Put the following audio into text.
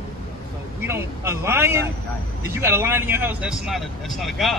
So we don't, a lion, if you got a lion in your house, that's not a god.